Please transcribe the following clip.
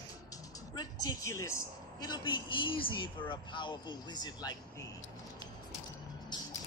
Ridiculous. It'll be easy for a powerful wizard like me.